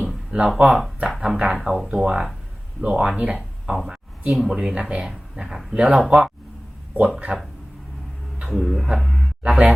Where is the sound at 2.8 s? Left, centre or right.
Right.